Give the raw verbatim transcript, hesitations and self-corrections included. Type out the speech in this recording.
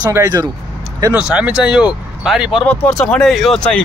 छौँ गाइजहरू। हेर्नुहोस्, हामी चाहिँ यो पारी पर्वत पर्छ भने यो चाहिँ।